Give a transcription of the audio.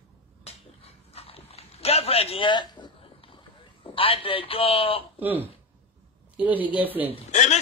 Girlfriend yẹn adẹjọ́. Kí ló ṣe girlfriend? Èmi.